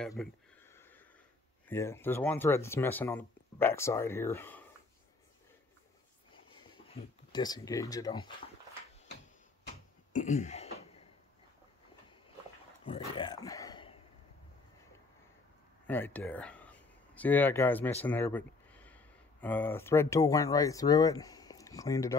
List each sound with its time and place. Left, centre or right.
0.0 s a sound: centre
1.7 s speech: centre
6.9 s speech: centre
10.1 s throat clearing: left
12.8 s speech: centre
15.9 s speech: centre